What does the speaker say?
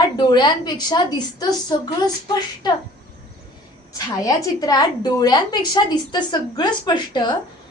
डोळ्यांपेक्षा दिसतं सगळं स्पष्ट. छायाचित्रात डोळ्यांपेक्षा दिसतं सगळं स्पष्ट.